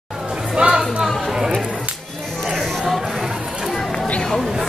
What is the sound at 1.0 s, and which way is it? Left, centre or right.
Chatter, centre.